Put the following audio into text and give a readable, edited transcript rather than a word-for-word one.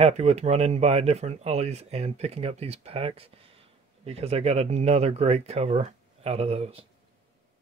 Happy with running by different Ollies and picking up these packs because I got another great cover out of those.